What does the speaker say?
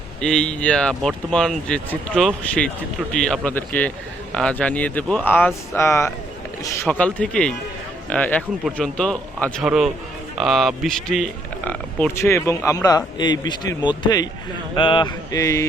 এই বর্তমান যে চিত্র, সেই চিত্রটি আপনাদেরকে জানিয়ে দেব। আজ সকাল থেকেই এখন পর্যন্ত ঝড়ো বৃষ্টি পড়ছে এবং আমরা এই বৃষ্টির মধ্যেই এই।